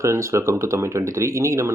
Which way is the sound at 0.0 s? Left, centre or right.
Right.